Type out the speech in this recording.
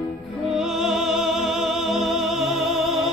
Come.